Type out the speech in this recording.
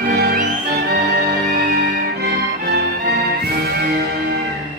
(no speech)